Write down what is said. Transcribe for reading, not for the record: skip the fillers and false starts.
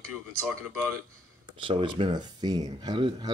People have been talking about it. So it's been a theme. How